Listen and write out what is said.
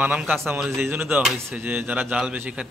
বানাম কাঁচামরিচ এই জন্য দেওয়া হয়েছে যে যারা জাল বেশি খায়।